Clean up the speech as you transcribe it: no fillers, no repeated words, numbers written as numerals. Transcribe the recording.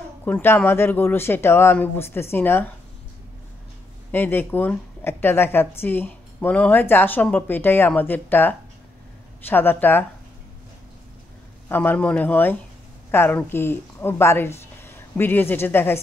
কোনটা আমাদের গরু সেটাও আমি বুঝতেছি না। এই দেখুন একটা দেখাচ্ছি, মনে হয় যা সম্ভব এটাই আমাদেরটা, সাদাটা আমার মনে হয়। কারণ কি ও বাড়ির ভিডিও যেটা দেখাইছি।